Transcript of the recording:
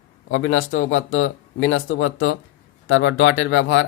অবিন্যস্ত উপাত্ত, বিন্যস্ত উপাত্ত, তারপর ডটের ব্যবহার।